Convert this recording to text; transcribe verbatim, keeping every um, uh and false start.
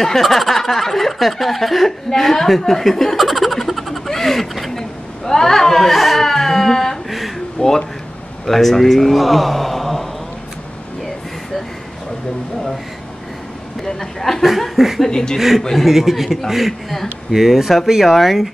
Love. Wow! What? Ay, sorry, sorry. Yes. Ang ganda. Wala na siya. Legit pwede mabenta. Na. Yes, happy yarn.